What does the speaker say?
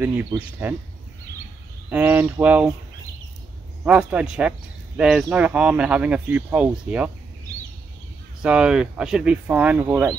The new bush tent. And well, last I checked, there's no harm in having a few poles here. So I should be fine with all that.